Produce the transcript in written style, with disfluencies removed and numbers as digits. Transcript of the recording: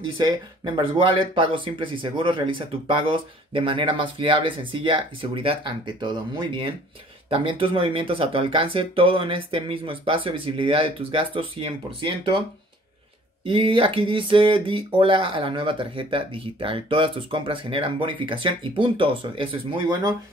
Dice Members Wallet, pagos simples y seguros, realiza tus pagos de manera más fiable, sencilla y seguridad ante todo. Muy bien. También tus movimientos a tu alcance, todo en este mismo espacio, visibilidad de tus gastos 100%. Y aquí dice, di hola a la nueva tarjeta digital. Todas tus compras generan bonificación y puntos. Eso es muy bueno.